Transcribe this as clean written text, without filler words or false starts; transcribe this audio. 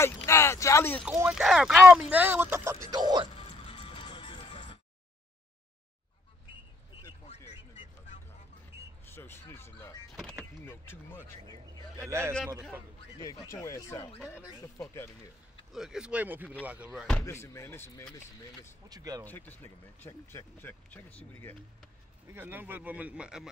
Right now, Charlie is going down. Call me, man. What the fuck you doing? Get that punk ass nigga out the car, man. Sir snitch a lot. He know too much, man. That last motherfucker. Yeah, get your ass out. Get the fuck out of here. Look, it's way more people to lock up right here. Listen, man, listen, man, listen, man, listen. What you got on? Check this nigga, man. Check him, check him, check him. Check and see what he got. He got nothing but my.